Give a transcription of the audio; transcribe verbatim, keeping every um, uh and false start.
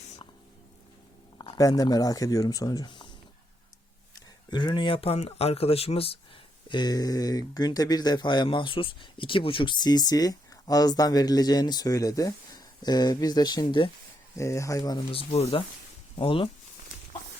Ben de merak ediyorum sonucu. Ürünü yapan arkadaşımız e, günde bir defaya mahsus iki buçuk cc ağızdan verileceğini söyledi. E, biz de şimdi e, hayvanımız burada. Oğlum.